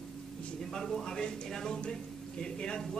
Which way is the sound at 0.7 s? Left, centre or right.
Centre.